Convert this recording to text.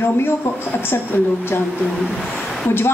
Romeo को अक्सर तो लोग जानते होंगे। वो जवान।